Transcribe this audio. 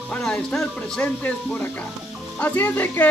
para estar presentes por acá. Así es de que